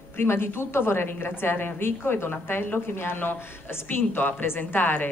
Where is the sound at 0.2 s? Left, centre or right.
Left.